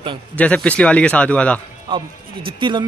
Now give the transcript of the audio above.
जैसे पिछली वाली के साथ हुआ था। अब जितनी लंबी।